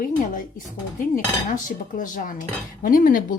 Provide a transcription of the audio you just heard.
Вийняла із холодильника наші баклажани. Вони в мене були.